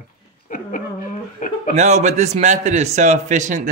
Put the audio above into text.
No, but this method is so efficient.